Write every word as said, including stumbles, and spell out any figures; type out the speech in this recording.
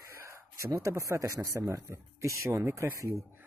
Чому в тебе фетиш на все мертве? Ти що, некрофіл?